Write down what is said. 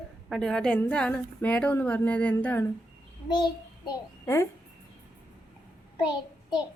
അതെന്താണ് മേഡം ഒന്ന് പറഞ്ഞത്? എന്താണ്? ഏ?